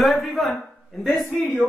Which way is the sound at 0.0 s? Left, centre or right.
Centre.